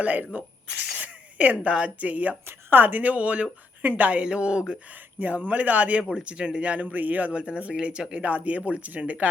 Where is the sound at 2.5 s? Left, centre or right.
Right; by 4.8 s centre.